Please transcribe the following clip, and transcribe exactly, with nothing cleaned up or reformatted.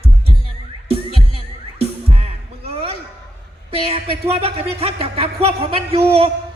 เย็นเล่นเย็นเล่น อ่ามึงเอ้ย แปลไปทั่วบ้านกับพี่ครับจับกับควบของมันอยู่